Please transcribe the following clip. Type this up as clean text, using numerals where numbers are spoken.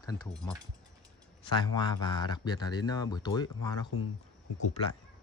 Thân thủ mập, sai hoa và đặc biệt là đến buổi tối hoa nó không cụp lại.